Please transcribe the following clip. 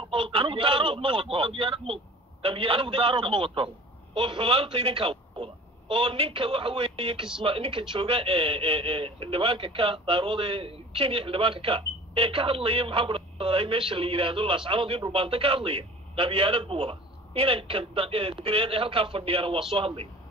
Anigu Daarood ma wato. Anigu Daarood ma wato. Oo xumaanta idinkaa wada, oo ninka waxa weeye Kisma, ninka jooga ee xildhibaanka ka Daarood ee Kenya, xildhibaanka ka ee ka hadlaya, maxaa ku dhahday, meesha la yidhaahdo Laascanood iyo Dhulbaanta ka hadlaya, qabyaalad buu wadaa. Inanka Direed ee halkaa fadhiyana waa soo hadlaya.